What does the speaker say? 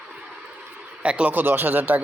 1,10,000 টাকা।